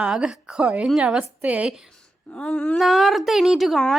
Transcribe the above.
ആകെ കുഴഞ്ഞ അവസ്ഥയായി. നേരത്തെ എണീറ്റ്.